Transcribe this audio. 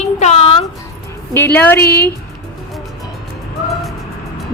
Tong delivery.